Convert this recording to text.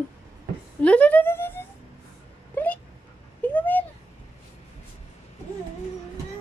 Lala, lala, lala. Dali. Tingnan mo yan.